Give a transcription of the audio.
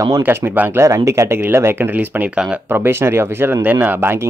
Jammu and Kashmir பேங்க்ல ரெண்டு கேட்டகரியில் வேக்கன்ட் ரிலீஸ் பண்ணியிருக்காங்க. Probationary officer and then banking.